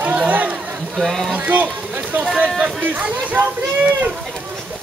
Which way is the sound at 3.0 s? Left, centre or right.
Right.